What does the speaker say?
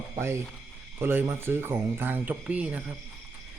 ไป ก็เลยมาซื้อของทาง Shopee นะครับ